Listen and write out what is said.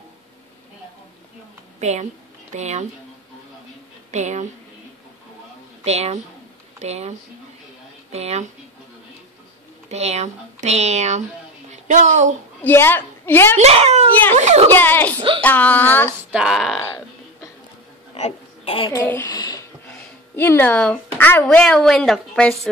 Bam, bam, bam, bam, bam, bam, bam, bam. No! Yep, yep, No! yes, yes. I had to stop. Okay. You know, I will win the first.